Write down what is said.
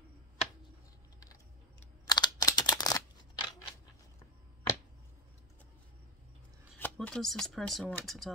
What does this person want to tell